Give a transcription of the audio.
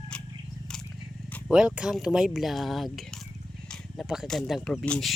Welcome to my vlog. Napakagandang probinsya.